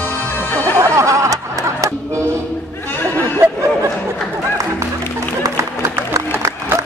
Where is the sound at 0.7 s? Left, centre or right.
Right.